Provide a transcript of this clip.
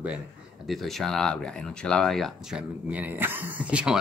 Bene, ha detto che c'è una laurea e non ce l'aveva, cioè viene, diciamo,